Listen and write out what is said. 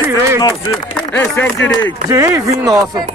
Direito. Esse é o direito. De ir e vir nosso.